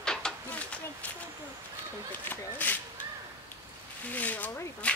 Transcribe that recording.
Can we fix the trailer? You gonna get all ready, huh?